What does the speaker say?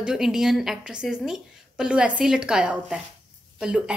जो Indian actresses नहीं, पल्लू ऐसे ही लटकाया होता है, पल्लू।